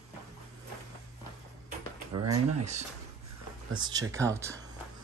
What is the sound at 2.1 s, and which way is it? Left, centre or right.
Speech, right.